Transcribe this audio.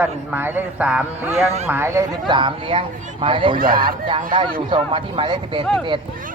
หมายเลข3เลี้ยง หมายเลข13เลี้ยง หมายเลข3ยังได้อยู่ส่งมาที่หมายเลข11 11